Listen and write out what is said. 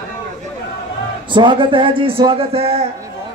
स्वागत है जी, स्वागत है।